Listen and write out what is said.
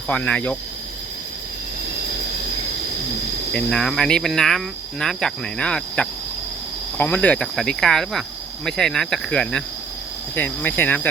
ครนายก เป็นน้ำอันนี้เป็นน้ำจากไหนนะจาก ของมันเดือดจากสาริกาหรือเปล่าไม่ใช่น้ำจากเขื่อนนะ ไม่ใช่น้ำจาก